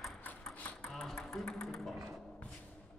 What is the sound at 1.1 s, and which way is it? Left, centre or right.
Music, centre.